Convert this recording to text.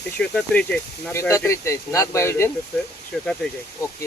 हे श्वेता 43. श्वेता 43, नाथ बायोजन. श्वेता 43. ओके.